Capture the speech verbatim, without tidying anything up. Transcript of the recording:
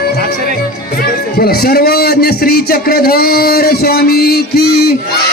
बोला सर्वज्ञ श्री चक्रधर स्वामी की.